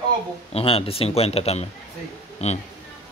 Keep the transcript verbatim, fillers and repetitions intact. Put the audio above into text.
Ovo. Uhum, de cinquenta também. Sim. Hum.